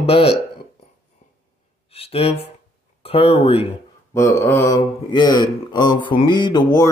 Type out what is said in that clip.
Back. Steph Curry. But, yeah, for me, the Warriors.